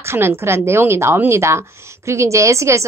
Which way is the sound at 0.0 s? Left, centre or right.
Right.